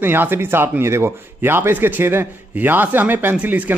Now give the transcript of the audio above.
यहाँ से भी शार्प नहीं है, देखो यहाँ पे इसके छेद हैं, यहाँ से हमें पेंसिल इसके।